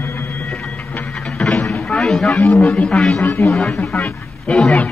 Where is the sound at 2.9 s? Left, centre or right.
Centre.